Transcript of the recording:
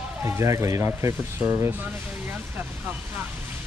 Exactly. You don't have to pay for the service. You monitor your own stuff and call the cops.